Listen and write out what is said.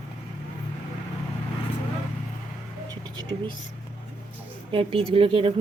ছোটো ছোটো পিস। এবার পিসগুলোকে এরকম।